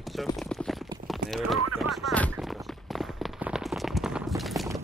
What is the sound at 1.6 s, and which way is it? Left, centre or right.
Speech, right.